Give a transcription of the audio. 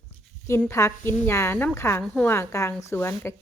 กินผักกินหญ้านำข้างฮั้วกลางสวนก็